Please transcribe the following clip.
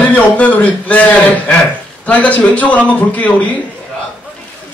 이름이 없는 우리 네. 네. 다 같이 왼쪽을 한번 볼게요, 우리.